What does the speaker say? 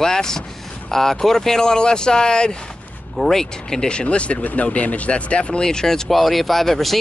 Glass. Quarter panel on the left side, great condition, listed with no damage. That's definitely insurance quality if I've ever seen.